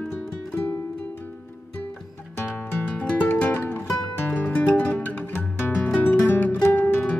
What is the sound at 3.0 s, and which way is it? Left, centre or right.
Music, left.